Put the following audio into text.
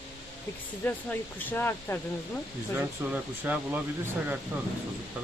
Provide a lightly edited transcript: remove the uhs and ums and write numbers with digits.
Peki sizden sonraki kuşağa aktardınız mı? Bizden sonra kuşağı bulabilirsek aktarırız. Çocuklara.